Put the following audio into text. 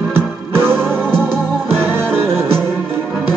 No matter.